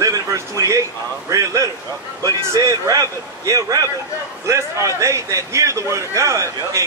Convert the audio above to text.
11 verse 28, red letter. But he said rather, yea rather, blessed are they that hear the word of God and